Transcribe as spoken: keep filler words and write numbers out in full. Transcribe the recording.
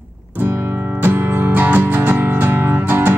(no speech)